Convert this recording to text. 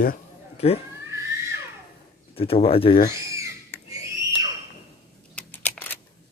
Ya, oke. Kita coba aja ya.